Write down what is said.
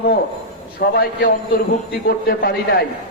সবাইকে অন্তর্ভুক্তি করতে পারি নাই।